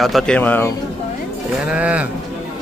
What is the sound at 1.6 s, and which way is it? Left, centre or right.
Speech, centre.